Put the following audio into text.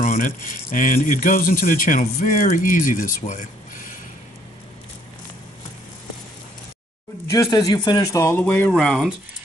On it, and it goes into the channel very easy this way. Just as you finished all the way around,